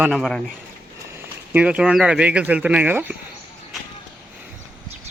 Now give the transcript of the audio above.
Number అండి. ఇంకా చూడండి, ఆడ వెహికల్స్ వెళ్తున్నాయి కదా.